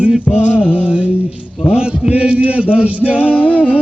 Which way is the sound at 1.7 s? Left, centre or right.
Right.